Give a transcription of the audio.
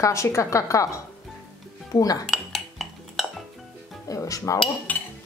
Kašika kakao, puna. Evo još malo.